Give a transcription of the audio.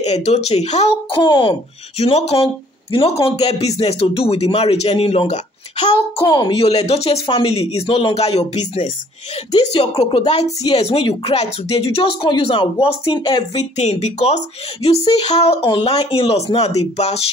Edochie, how come you no come get business to do with the marriage any longer? How come Yul Edochie's family is no longer your business? This your crocodile tears when you cry today, you just can't use and worsen everything because you see how online in-laws now they bash.